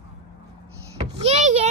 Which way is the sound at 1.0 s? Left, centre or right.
Centre.